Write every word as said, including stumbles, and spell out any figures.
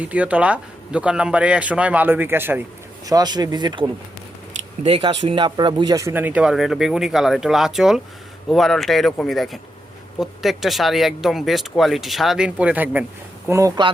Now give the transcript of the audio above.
দ্বিতীয় তলা, দোকান নাম্বার এ একশো নয়, মালবিকা শাড়ি। সরাসরি ভিজিট করুন, দেখা শূন্য আপনারা বুঝা শূন্য নিতে পারবেন। এটা বেগুনি কালার, এটা হলো আঁচল, ওভারঅলটা এরকমই দেখেন। প্রত্যেকটা শাড়ি একদম বেস্ট কোয়ালিটি, সারাদিন পরে থাকবেন, কোনো ক্লান্ত।